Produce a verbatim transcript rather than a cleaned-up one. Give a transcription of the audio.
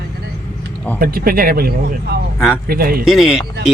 มันจะเป็นยังไงเป็นอย่างไร ฮะ เป็นยังไง ที่นี่